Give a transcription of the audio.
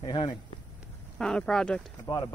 Hey, honey. Found a project. I bought a